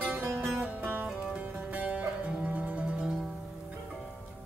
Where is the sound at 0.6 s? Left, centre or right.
Right; by 3.3 s centre.